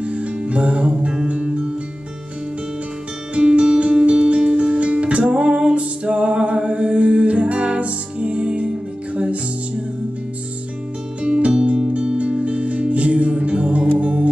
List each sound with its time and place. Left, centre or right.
0.0 s music: right
3.3 s music: right
11.2 s music: right